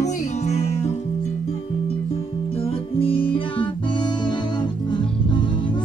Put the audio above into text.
Tot anirà bé.